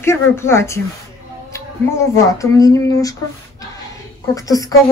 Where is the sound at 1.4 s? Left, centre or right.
Centre.